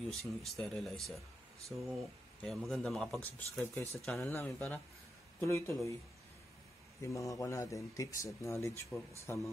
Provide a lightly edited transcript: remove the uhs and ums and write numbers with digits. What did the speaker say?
Using sterilizer. So, kaya maganda makapag-subscribe kayo sa channel namin para tuloy-tuloy yung mga kuha natin, tips at knowledge po sa mga